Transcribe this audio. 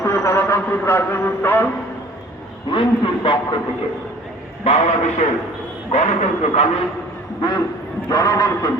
গণতান্ত্রিক রাজনৈতিক দল বিএনপির পক্ষ থেকে বাংলাদেশের গণতন্ত্রকামী বীর জনগণকে।